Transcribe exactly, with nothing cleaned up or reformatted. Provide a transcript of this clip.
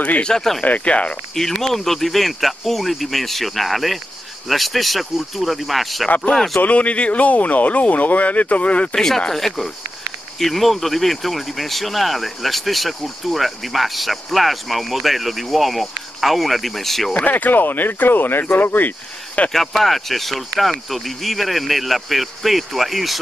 Così. Esattamente. È chiaro. Il mondo diventa unidimensionale, la stessa cultura di massa. Appunto, l'uno, l'uno, come ha detto prima. Esatto, ecco. Il mondo diventa unidimensionale, la stessa cultura di massa plasma un modello di uomo a una dimensione. È clone, il clone, eccolo qui. Capace soltanto di vivere nella perpetua insoddisfazione.